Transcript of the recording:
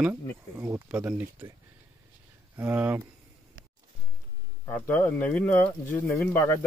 निघते. उत्पादन निघते. आता नवीन जे नवीन बागायतदार.